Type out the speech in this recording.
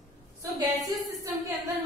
So gaseous system के अंदर।